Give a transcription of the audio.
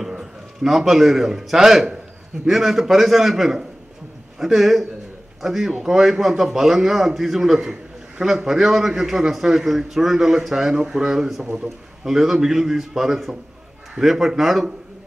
నాంపల్లి ఏరియాలో ఛాయ్. నేనైతే పరేషాన్ అయిపోయినా. అంటే అది ఒకవైపు అంత బలంగా అంత ఈజీగా ఉండొచ్చు, కానీ అది పర్యావరణానికి ఎట్లా నష్టం అవుతుంది చూడండి. అలా ఛాయనో కూరగాయలు తీసుకుపోతాం, మళ్ళీ ఏదో మిగిలింది తీసి పారేస్తాం. రేపటి నాడు.